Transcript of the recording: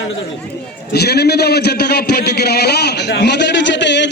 8వ జతగా పోటీకి రావాలా. మొదటి జత ఏ?